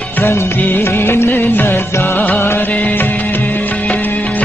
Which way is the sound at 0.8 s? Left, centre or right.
Left.